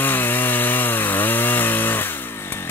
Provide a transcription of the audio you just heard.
(no speech)